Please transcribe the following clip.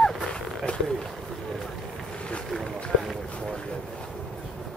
Sì, sì.